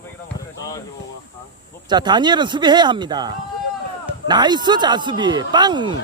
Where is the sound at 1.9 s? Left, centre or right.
Centre.